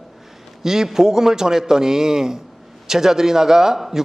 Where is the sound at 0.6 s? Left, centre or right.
Centre.